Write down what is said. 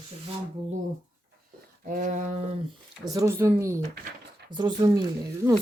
Щоб вам було зрозуміло. Ну,